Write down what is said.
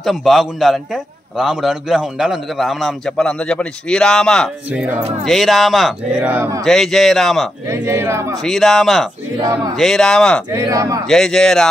బాగుండాలంటే రాముడు అనుగ్రహం ఉండాలి. అందుకని రామనామం చెప్పాలి. అందరూ చెప్పండి, శ్రీరామ జై రామ జై జై రామ, శ్రీరామ జై రామ జై జయ రామ.